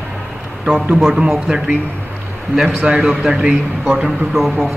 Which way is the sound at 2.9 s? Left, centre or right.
Centre.